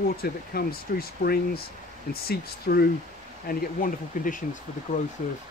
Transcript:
Water that comes through springs and seeps through, and you get wonderful conditions for the growth of